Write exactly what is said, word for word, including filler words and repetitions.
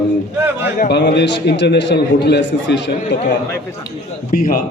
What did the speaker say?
Bangladesh international hotel association তথা বিহা।